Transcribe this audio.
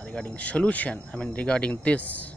Regarding solution, I mean regarding this.